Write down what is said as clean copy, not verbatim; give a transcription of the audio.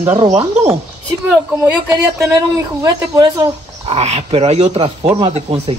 Andar robando. Sí, pero como yo quería tener un mi juguete, por eso. Ah, pero hay otras formas de conseguir.